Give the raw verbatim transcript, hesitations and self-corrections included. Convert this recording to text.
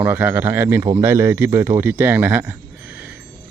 ราคากับทางแอดมินผมได้เลยที่เบอร์โทรที่แจ้งนะฮะ